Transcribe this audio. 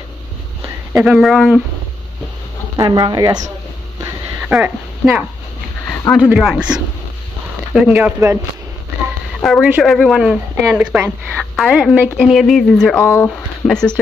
If I'm wrong, I'm wrong, I guess. Alright, now, onto the drawings. If I can get off the bed. Alright, we're going to show everyone and explain. I didn't make any of these. These are all my sister.